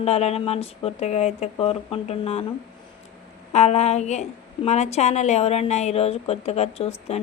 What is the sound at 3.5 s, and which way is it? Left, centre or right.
A woman's voice, left.